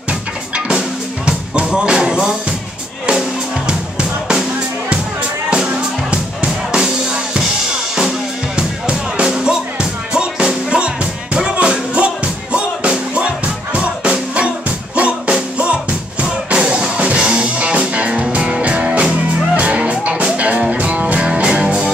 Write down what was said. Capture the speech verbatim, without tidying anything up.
Uh-huh, uh-huh. Hop, hop, hop. Everybody, hop, hop, hop, hop, hop, hop, hop, hop.